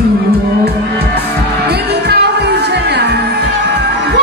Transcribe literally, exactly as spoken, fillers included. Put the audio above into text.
Nakikita ko kayo dyan ah.